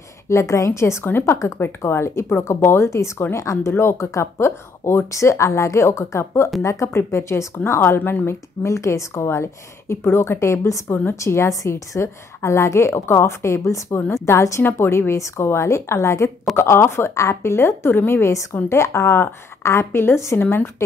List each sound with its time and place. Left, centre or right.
0.3 s a woman's voice: left
8.6 s a woman's voice: left
14.6 s speech: left